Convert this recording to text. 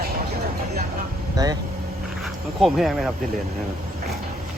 ไหน มันโคมแห้งเลยครับที่เลนนะครับ